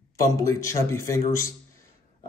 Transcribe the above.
Fumbly, chubby fingers.